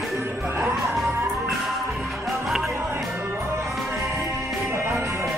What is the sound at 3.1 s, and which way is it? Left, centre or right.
Music, right.